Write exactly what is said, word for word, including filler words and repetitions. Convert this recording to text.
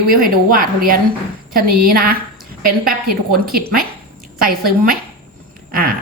วิวให้ดูว่าทุเรียนชะนีนะ เป็นแป๊บที่ทุกคนคิดไหม ใส่ซึมไหม อ่า